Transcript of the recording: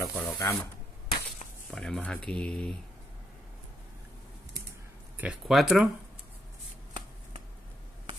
Lo colocamos. Ponemos aquí que es 4.